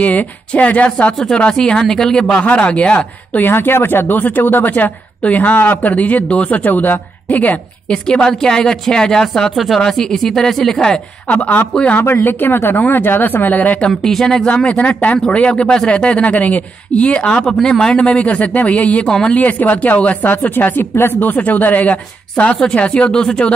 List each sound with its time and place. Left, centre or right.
0.0 s speech: left
1.5 s speech: centre
3.3 s speech: left
7.9 s speech: centre
11.2 s speech: left
12.0 s speech: left
13.7 s speech: centre
14.5 s speech: left
19.0 s speech: centre
19.3 s speech: left
22.4 s speech: centre